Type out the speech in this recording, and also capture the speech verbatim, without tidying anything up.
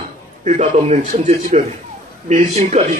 느닷없는 천재지변에 민심까지.